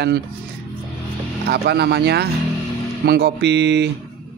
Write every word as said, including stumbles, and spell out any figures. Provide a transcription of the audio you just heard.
Apa namanya, mengcopy.